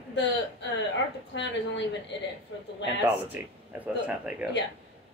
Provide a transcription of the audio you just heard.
The Art the Clown has only been in it for the last... Anthology. That's what I was trying to think of. Yeah.